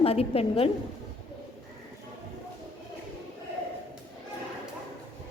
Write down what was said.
மதிப்பெண்கள்.